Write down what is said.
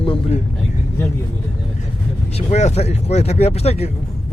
Ben buraya. Yani güzel bir yer böyle. Evet. Güzel bir yer. Şimdi Koya Tepe yapmışlar ki.